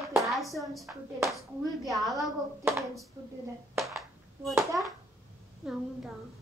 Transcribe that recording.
Class ಅನ್ಸ್ಬಿಟ್ಟಿದೆ, ಸ್ಕೂಲ್ಗೆ ಯಾವಾಗ ಹೋಗ್ತೀವಿ ಅನ್ಸ್ಬಿಟ್ಟಿದೆ ಗೊತ್ತಾ? ಹೌದಾ?